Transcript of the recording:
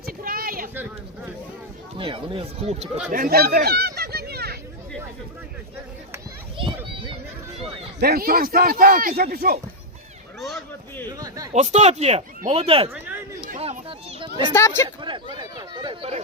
Ні, вони з хлопчика. Ден, Ден, Ден! Ден, сам, сам, сам, ти що пішов? Остап є! Молодець! Остапчик!